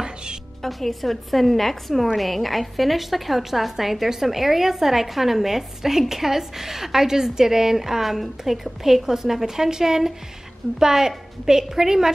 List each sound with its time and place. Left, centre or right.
0.6 s a woman's voice: centre